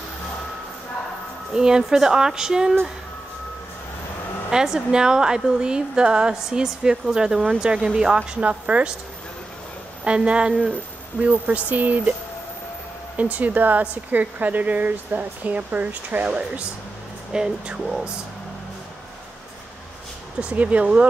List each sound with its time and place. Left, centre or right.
1.5 s a woman's voice: centre
4.5 s a woman's voice: centre
10.0 s speech: centre
13.1 s a woman's voice: right; by 18.0 s centre
20.3 s speech: centre